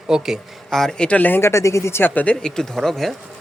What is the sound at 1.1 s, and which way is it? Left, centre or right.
Speech, left.